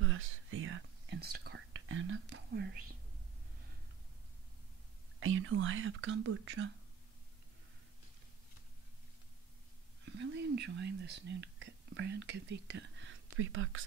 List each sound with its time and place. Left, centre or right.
0.0 s whispering: right
5.2 s speech: right
10.1 s speech: right